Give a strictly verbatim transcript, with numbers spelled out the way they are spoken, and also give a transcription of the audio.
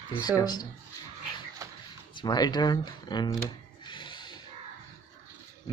Disgusting. So it's my turn, and.